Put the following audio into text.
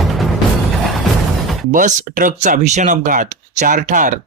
बस ट्रकचा भीषण अपघात, 4 ठार.